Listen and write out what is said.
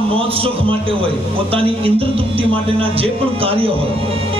મોજ શોખ માટે હોય, પોતાની ઇન્દ્રતૃપ્તિ માટેના જે પણ કાર્ય હોય.